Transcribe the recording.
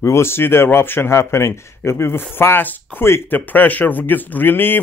We will see the eruption happening. It will be fast, quick. The pressure gets relieved.